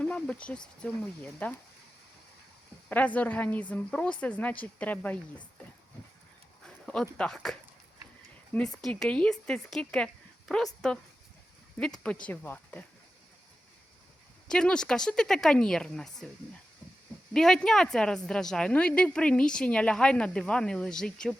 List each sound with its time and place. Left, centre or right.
0.0 s a woman's voice: centre
2.9 s a woman's voice: centre
6.7 s a sound: centre
7.2 s a woman's voice: centre
14.4 s a woman's voice: centre
17.3 s a woman's voice: centre